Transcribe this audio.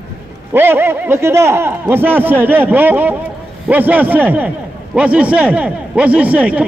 Oh, look at that. What's that say there, bro? What's that say? What's he say? What's he say? Come